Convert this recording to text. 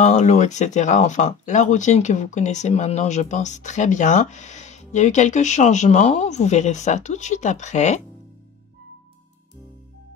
L'eau, etc. Enfin, la routine que vous connaissez maintenant, je pense très bien. Il y a eu quelques changements, vous verrez ça tout de suite après.